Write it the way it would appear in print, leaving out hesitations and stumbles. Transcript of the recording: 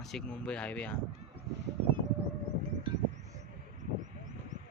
Nashik Mumbai highway हा.